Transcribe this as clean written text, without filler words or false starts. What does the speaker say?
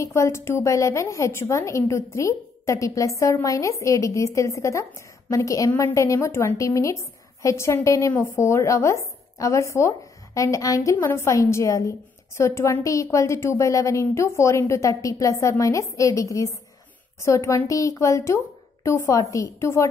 Equal to 2 by 11 H1 into 3 30 plus or minus 8 degrees తెలుసు కదా మనకి. ఎం అంటేనేమో 20 minutes, H అంటేనేమో 4 hours, hour 4 and angle మనం ఫైండ్ చేయాలి. So 20 equal to 2 by 11 into 4 into 30 plus or minus 8 degrees. So 20 equal to 240. 240.